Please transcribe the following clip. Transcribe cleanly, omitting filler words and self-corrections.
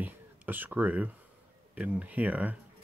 A screw in here.